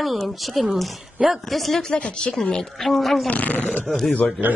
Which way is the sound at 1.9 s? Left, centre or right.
Left.